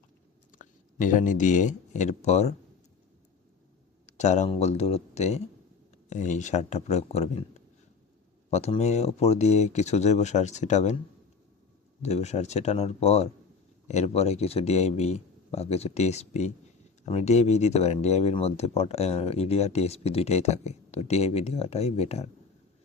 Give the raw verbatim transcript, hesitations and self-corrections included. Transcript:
নিড়ানি দিয়ে এরপর চার আঙ্গুল দূরত্বে এই সারটা প্রয়োগ করবেন। প্রথমে উপর দিয়ে কিছু জৈব সার ছিটাবেন। জৈব সার ছেটানোর পর এরপরে কিছু ডিআইবি বা কিছু টিএসপি, আপনি ডিআইবি দিতে পারেন। ডিআইবির মধ্যে পট ইউরিয়া টিএসপি দুইটাই থাকে, তো ডিআইবি দেওয়াটাই বেটার।